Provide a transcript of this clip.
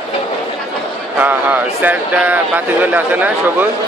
হ্যাঁ হ্যাঁ, স্যারটা বাতি জ্বলে আছে না সবুজ?